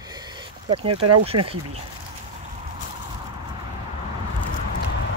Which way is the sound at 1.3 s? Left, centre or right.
Right.